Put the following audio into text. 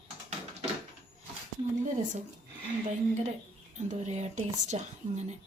നല്ല രസം, ഭയങ്കര എന്താ പറയുക ടേസ്റ്റാണ് ഇങ്ങനെ.